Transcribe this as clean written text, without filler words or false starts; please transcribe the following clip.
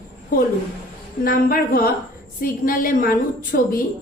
হলুদ। নাম্বার ঘ, সিগন্যালে মানুষ ছবি।